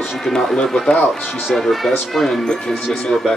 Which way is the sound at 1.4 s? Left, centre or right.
Centre.